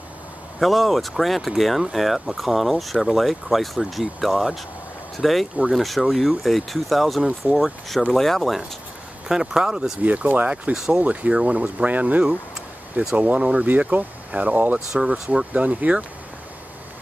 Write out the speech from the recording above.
Hello, it's Grant again at McConnell Chevrolet Chrysler Jeep Dodge. Today we're going to show you a 2004 Chevrolet Avalanche. Kind of proud of this vehicle. I actually sold it here when it was brand new. It's a one-owner vehicle, had all its service work done here.